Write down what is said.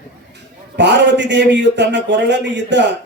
ಪಾರ್ವತಿ ದೇವಿಯು ತನ್ನ ಕೊರಳಲ್ಲಿ ಇದ್ದ.